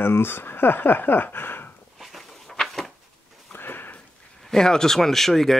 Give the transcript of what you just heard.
Anyhow, I just wanted to show you guys.